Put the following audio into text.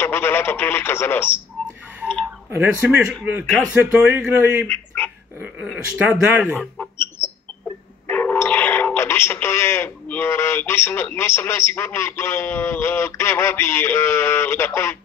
Bude lepa prilika za nas. Reci mi, kad se to igra i šta dalje? Pa ništa, to je, nisam najsigurniji gde vodi, na koji